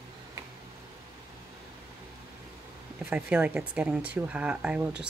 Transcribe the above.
If I feel like it's getting too hot, I will just